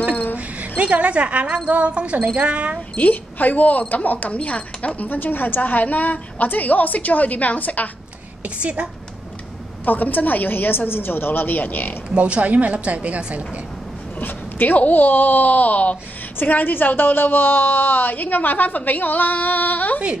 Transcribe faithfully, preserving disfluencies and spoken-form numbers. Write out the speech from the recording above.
呢個咧就係 alarm 嗰個 function 嚟㗎啦。咦，係喎，咁我撳呢下，有五分鐘後就響啦。或者如果我熄咗佢點樣熄啊？ Exit 啦。哦，咁真係要起咗身先做到啦呢樣嘢。冇錯，因為粒掣比較細粒嘅。幾好喎，聖誕節就到啦喎，應該買翻份俾我啦。不如。